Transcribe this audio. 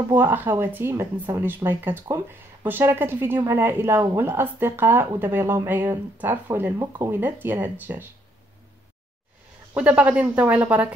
اخواتي ما تنسونيش بلايكاتكم، مشاركة الفيديو مع العائلة والأصدقاء. ودابا يلاه معايا نتعرفوا على المكونات ديال هاد الدجاج. ودابا غادي نبداو على بركة.